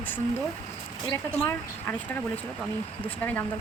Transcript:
সুন্দর। এই ব্যাগটা তোমার 250 টাকা বলেছিল, তো আমি 200 টাকায় দাম দর।